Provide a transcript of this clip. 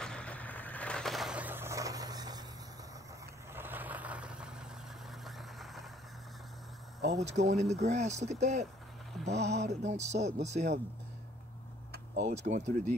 Oh, it's going in the grass. Look at that. A Baja that don't suck. Let's see how... Oh, it's going through the deep.